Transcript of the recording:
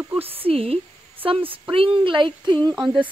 You could see some spring-like thing on the